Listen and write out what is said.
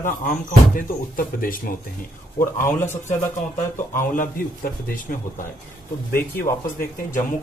आम कहाँ होते हैं? तो उत्तर प्रदेश में होते हैं। और आंवला सबसे ज्यादा कहाँ होता है? तो आंवला भी उत्तर प्रदेश में होता है। तो देखिए वापस देखते हैं, जम्मू।